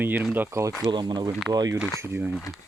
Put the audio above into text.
20 dakikalık yol amına koyayım. Doğa yürüyüşü diyorsun ya.